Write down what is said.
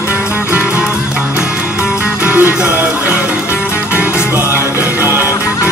Spider-Man.